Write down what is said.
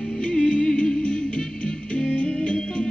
เธอก็